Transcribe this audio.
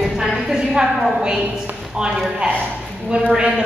Time because you have more weight on your head. When we're in the